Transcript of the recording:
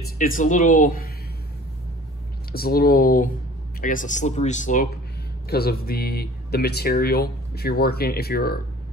It's a little, I guess, a slippery slope because of the material. If you're